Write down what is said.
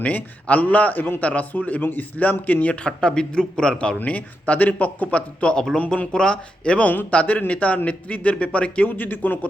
আল্লাহ এবং তার রাসূল এবং ইসলামকে নিয়ে ঠাট্টা বিদ্রুপ করার কারণে তাদের পক্ষপাতিত্ব অবলম্বন করা এবং তাদের নেতা নেত্রীদের ব্যাপারে কেউ যদি কোনো